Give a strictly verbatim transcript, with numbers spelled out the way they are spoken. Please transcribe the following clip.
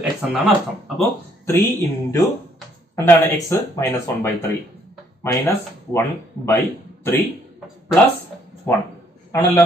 X എന്നാണ് അർത്ഥം. അപ്പോൾ three into എന്താണ് x? Minus one by three minus one by three plus one ആണല്ലോ.